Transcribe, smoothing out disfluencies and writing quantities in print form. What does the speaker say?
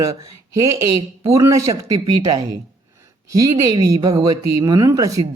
हे एक पूर्ण शक्तिपीठ आहे. ही देवी भगवती म्हणून प्रसिद्ध.